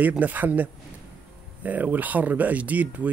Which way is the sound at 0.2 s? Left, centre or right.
Right.